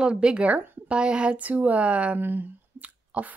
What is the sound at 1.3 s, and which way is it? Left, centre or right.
Speech, right.